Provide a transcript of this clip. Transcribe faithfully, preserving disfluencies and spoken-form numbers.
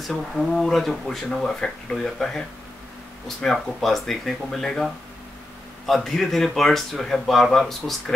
से वो पूरा जो पोर्शन है वो अफेक्टेड हो जाता है, उसमें आपको पस देखने को मिलेगा और धीरे धीरे बर्ड्स जो है बार बार उसको।